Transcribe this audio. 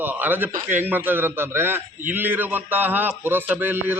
ಹರಾಜು ಪ್ರಕ್ರಿಯೆ ಹೆಂಗ್ ಮಾಡ್ತಾ ಇದಾರೆ ಅಂತಂದ್ರೆ, ಇಲ್ಲಿರುವಂತಹ ಪುರಸಭೆಯಲ್ಲಿರುವ.